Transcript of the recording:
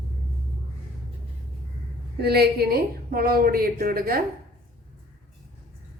ഇതിലേക്ക് ഇനി മുളക് പൊടി ഇട്ട് കൊടുക്കുക.